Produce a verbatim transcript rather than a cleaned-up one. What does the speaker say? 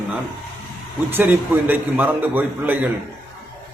உச்சரிப்பு இன்றைக்கு மறந்து போய் பிள்ளைகள்.